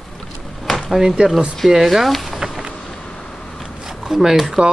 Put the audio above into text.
All'interno spiega com'è il